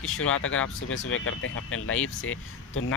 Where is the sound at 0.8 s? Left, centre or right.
Left.